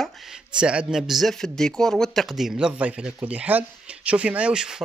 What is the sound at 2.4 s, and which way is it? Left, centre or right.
Speech, centre.